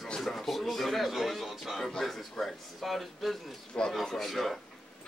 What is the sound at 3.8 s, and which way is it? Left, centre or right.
Speech, left.